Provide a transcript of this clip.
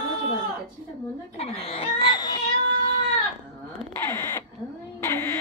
가지고 하니까 진짜 못 낫겠네. 아이.